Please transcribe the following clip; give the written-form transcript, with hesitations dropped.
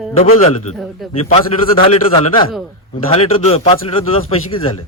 Double झालं दूध. हो, डबल. म्हणजे 5 लिटरचं 10 लिटर झालं ना? हो. मग 10 लिटर 5 लिटर दुधाचे पैसे किती झाले?